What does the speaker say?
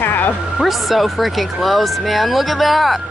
We're so freaking close, man. Look at that.